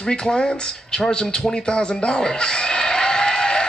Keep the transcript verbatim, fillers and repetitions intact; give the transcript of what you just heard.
Three clients, charge them twenty thousand dollars.